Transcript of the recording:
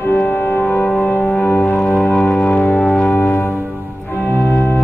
(no speech)